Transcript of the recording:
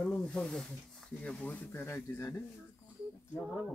ठीक है, बहुत ही प्यारा एक डिज़ाइन है।